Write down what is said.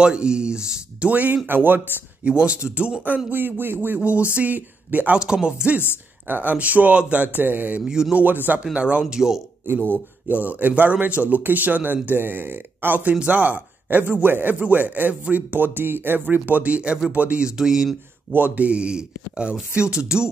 What he's doing and what he wants to do, and we will see the outcome of this. I'm sure that you know what is happening around your environment, your location, and how things are everywhere, everywhere. Everybody, everybody, everybody is doing what they feel to do.